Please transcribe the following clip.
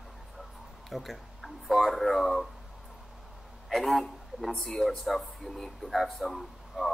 Okay. And for any tenancy or stuff, you need to have some.